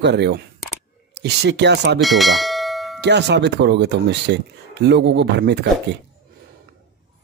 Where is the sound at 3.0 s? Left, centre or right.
Right.